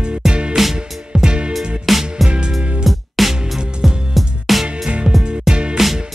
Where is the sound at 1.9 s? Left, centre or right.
Centre.